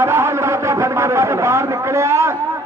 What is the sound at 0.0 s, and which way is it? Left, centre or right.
A man's voice, right.